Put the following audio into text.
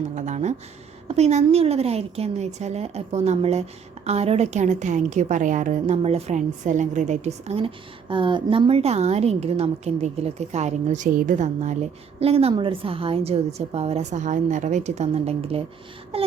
എന്നുള്ളതാണ്. അപ്പോൾ ഈ നന്ദിയുള്ളവരായിരിക്കുക എന്ന് വെച്ചാൽ, ഇപ്പോൾ നമ്മൾ ആരോടൊക്കെയാണ് thank you പറയാറ്? നമ്മളെ ഫ്രണ്ട്സ് അല്ലെങ്കിൽ റിലേറ്റീവ്സ്, അങ്ങനെ നമ്മളുടെ ആരെങ്കിലും നമുക്ക് എന്തെങ്കിലുമൊക്കെ കാര്യങ്ങൾ ചെയ്ത് തന്നാൽ, അല്ലെങ്കിൽ നമ്മളൊരു സഹായം ചോദിച്ചപ്പോൾ അവർ ആ സഹായം നിറവേറ്റി തന്നിട്ടുണ്ടെങ്കിൽ, അല്ലെങ്കിൽ.